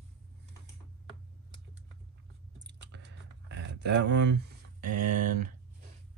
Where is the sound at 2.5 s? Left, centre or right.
Right.